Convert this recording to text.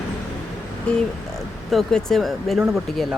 ഈ തോക്ക് വെച്ച് ബലൂൺ പൊട്ടിക്കുമല്ലോ.